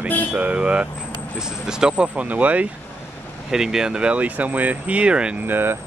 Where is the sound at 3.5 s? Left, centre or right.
Centre.